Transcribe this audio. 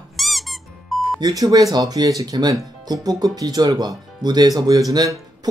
유튜브에서 뷔의 직캠은 국보급 비주얼과 무대에서 보여주는